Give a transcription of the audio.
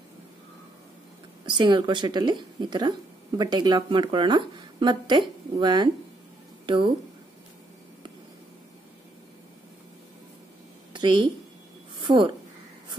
Single ಕ್ರೋಶೆಟಲ್ಲಿ ಈ ಥರ ಬಟ್ಟೆಗೆ ಲಾಕ್ ಮಾಡ್ಕೊಳ್ಳೋಣ. ಮತ್ತೆ 1 2 3 4.